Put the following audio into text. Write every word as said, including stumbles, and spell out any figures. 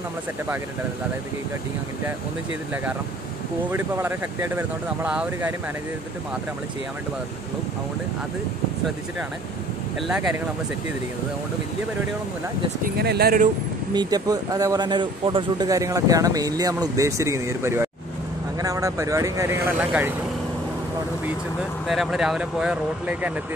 നമ്മൾ സെറ്റപ്പ് ആക്കിയിട്ടുണ്ടായിരുന്നില്ല. അതായത് cake cutting അങ്ങനത്തെ ഒന്നും ചെയ്തിട്ടില്ല. കാരണം കോവിഡ് ഇപ്പോൾ വളരെ ശക്തിയായിട്ട് വരുന്നതുകൊണ്ട് നമ്മൾ ആ ഒരു കാര്യം മാനേജ് ചെയ്തിട്ട് മാത്രമേ നമ്മൾ ചെയ്യാൻ വേണ്ടി പറഞ്ഞിട്ടുള്ളൂ. അതുകൊണ്ട് അത് ശ്രദ്ധിച്ചിട്ടാണ് എല്ലാ കാര്യങ്ങളും നമ്മൾ സെറ്റ് ചെയ്തിരിക്കുന്നത്. അതുകൊണ്ട് വലിയ പരിപാടികളൊന്നുമില്ല, ജസ്റ്റ് ഇങ്ങനെ എല്ലാവരും ഒരു മീറ്റപ്പ്, അതേപോലെ തന്നെ ഒരു ഫോട്ടോഷൂട്ട് കാര്യങ്ങളൊക്കെയാണ് മെയിൻലി നമ്മൾ ഉദ്ദേശിച്ചിരിക്കുന്നത് ഈ ഒരു പരിപാടി. അങ്ങനെ നമ്മുടെ പരിപാടിയും കാര്യങ്ങളെല്ലാം കഴിഞ്ഞു. അവിടെ ബീച്ചിൽ നിന്ന് നേരെ നമ്മൾ രാവിലെ പോയ റോഡിലേക്ക് തന്നെ എത്തി.